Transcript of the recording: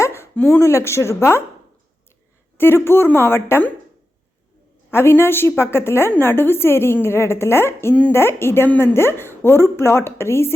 3 லட்சம் ரூபாய். திருப்பூர் மாவட்டம் அவினாஷி பக்கத்தில் நடுவுசேரிங்கிற இடத்துல இந்த இடம் வந்து ஒரு பிளாட்.